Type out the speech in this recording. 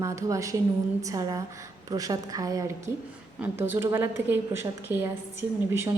মাধব আসে নুন ছাড়া প্রসাদ খায় আর কি। তো ছোটোবেলার থেকে এই প্রসাদ খেয়ে আসছি, মানে ভীষণ।